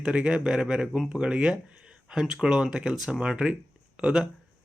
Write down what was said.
ಬೇರೆ ಬೇರೆ ಗುಂಪುಗಳಿಗೆ ಹಂಚ್ಕೊಳ್ಳುವಂಥ ಕೆಲಸ ಮಾಡಿರಿ, ಹೌದಾ?